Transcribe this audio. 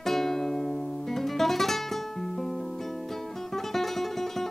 (no speech)